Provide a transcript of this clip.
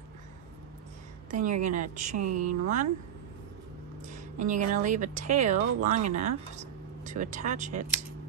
Then you're gonna chain one, and you're gonna leave a tail long enough to attach it.